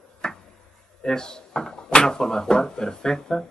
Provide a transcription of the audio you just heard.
Es una forma de jugar perfecta.